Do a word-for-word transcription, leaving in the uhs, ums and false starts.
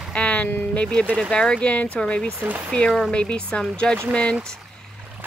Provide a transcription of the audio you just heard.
And maybe a bit of arrogance, or maybe some fear, or maybe some judgment.